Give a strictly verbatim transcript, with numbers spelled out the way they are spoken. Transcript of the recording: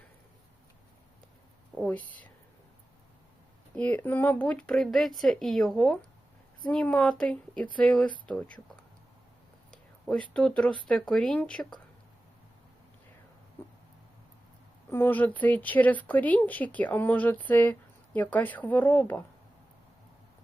Ось. І, ну, мабуть, прийдеться і його знімати, і цей листочок. Ось тут росте корінчик. Може, це і через корінчики, а може, це якась хвороба.